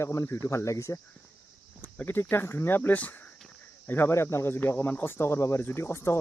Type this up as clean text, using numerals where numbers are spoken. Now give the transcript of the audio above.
অকণমান ভিউটো ভাল লাগিছে। বাকী ঠিক ঠাক ধুনীয়া প্লেচ, আহিব পাৰে আপোনালোকে যদি অকণমান কষ্ট কৰিব পাৰে, যদি কষ্ট।